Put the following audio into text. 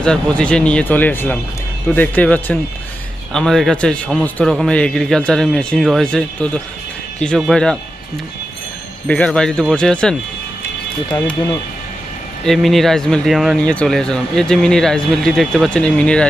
2025-এ নিয়ে চলে আসলাম। তো দেখতেই পাচ্ছেন আমাদের কাছে সমস্ত রকমের এগ্রিকালচারের মেশিন রয়েছে। তো কৃষক ভাইরা বেকার বাড়িতে বসে আছেন, তো তাদের জন্য এই মিনি রাইস মিলটি আমরা নিয়ে চলে এসেছিলাম। এই যে মিনি রাইস মিলটি দেখতে পাচ্ছেন, এই মিনি।